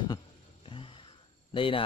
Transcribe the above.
Đi nè.